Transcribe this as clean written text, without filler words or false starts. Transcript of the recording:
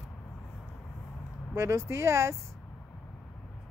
Buenos días.